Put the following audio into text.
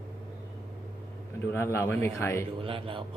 มาดูลาดเราไม่มีใคร ดูลาดเรา